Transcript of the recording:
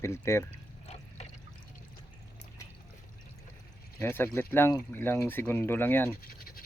Filter. Yan, saglit lang, ilang segundo lang yan.